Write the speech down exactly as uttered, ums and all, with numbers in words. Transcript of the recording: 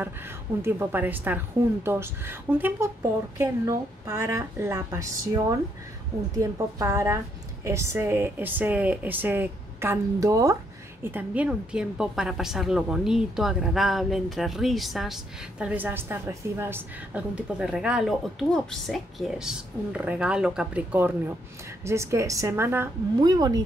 Un tiempo para estar juntos, un tiempo, ¿por qué no?, para la pasión, un tiempo para ese, ese, ese candor y también un tiempo para pasarlo bonito, agradable, entre risas. Tal vez hasta recibas algún tipo de regalo o tú obsequies un regalo, Capricornio. Así es que semana muy bonita.